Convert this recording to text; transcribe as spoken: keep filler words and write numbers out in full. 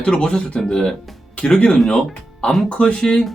들어보셨을 텐데 기러기는요, 암컷이.